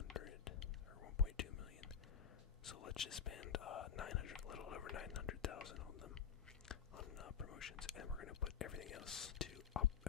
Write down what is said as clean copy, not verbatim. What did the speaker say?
Or 1.2 million. So let's just spend 900, a little over 900,000 on them, on promotions, and we're gonna put everything else to.